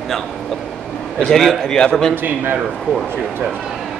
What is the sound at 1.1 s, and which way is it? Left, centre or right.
Speech, centre.